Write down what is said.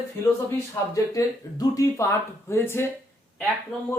Philosophy সাবজেক্টের দুটি part হয়েছে। এক নম্বর।